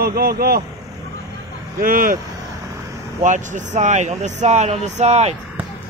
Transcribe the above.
Go, go, go. Good. Watch the side, on the side, on the side.